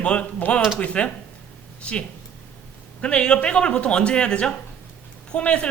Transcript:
뭐가 갖고 있어요? C. 근데 이거 백업을 보통 언제 해야 되죠? 포맷을.